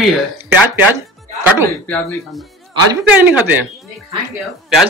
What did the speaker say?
है। प्याज प्याज काटूं? नहीं, प्याज नहीं खाना। आज भी प्याज नहीं खाते हैं? नहीं खाएंगे अब। प्याज।